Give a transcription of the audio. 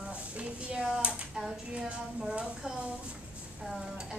Libya, Algeria, Morocco,